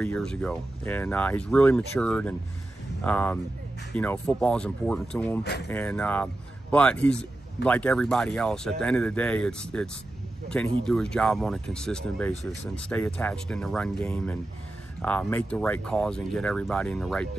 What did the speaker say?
Years ago, and he's really matured, and you know, football is important to him, and but he's like everybody else. At the end of the day, it's can he do his job on a consistent basis and stay attached in the run game and make the right calls and get everybody in the right